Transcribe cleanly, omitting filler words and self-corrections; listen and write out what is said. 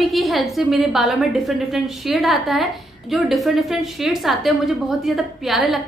की हेल्प से मेरे बालों में different different shade आता है। जो different different shades आते हैं मुझे बहुत ही ज़्यादा प्यारे लगते।